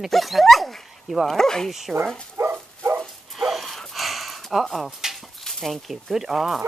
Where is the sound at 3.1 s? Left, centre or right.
Centre.